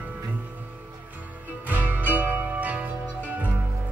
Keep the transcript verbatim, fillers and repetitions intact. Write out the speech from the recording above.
Me.